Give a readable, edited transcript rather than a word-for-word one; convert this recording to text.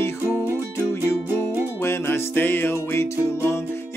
Who do you woo when I stay away too long?